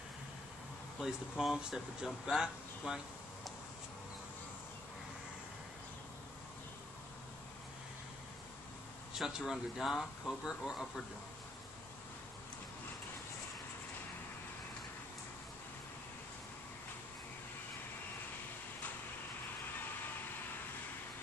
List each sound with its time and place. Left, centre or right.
1.0 s speech: centre
9.1 s speech: centre